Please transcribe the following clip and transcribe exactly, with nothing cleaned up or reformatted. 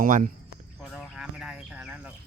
วัน พอเราหาไม่ได้ขนาดนั้นเรา